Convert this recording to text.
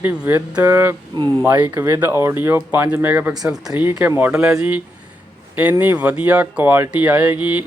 With mic, with audio, 5 megapixel 3K model ہے جی۔ Any ودھیا quality آئے گی۔